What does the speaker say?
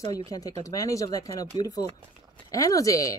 So you can take advantage of that kind of beautiful energy.